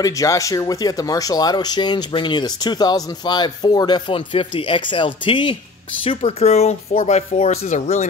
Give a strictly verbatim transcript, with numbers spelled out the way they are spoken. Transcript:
Josh here with you at the Marshall Auto Exchange, bringing you this two thousand five Ford F one fifty X L T SuperCrew four by four. This is a really